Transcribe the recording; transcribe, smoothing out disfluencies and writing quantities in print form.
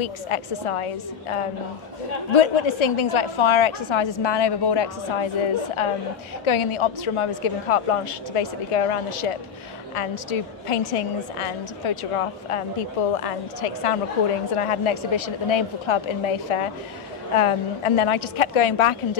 Week's exercise, witnessing things like fire exercises, man overboard exercises, going in the ops room, I was given carte blanche to basically go around the ship and do paintings and photograph people and take sound recordings. And I had an exhibition at the Naval Club in Mayfair. And then I just kept going back and